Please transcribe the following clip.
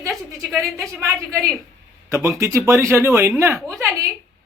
जशी तिची करीन तशी माझी करीन. तर मग तिची परेशानी होईन ना. हो झाली.